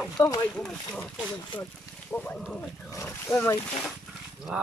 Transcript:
Oh my God, oh my God, oh my God, oh my God.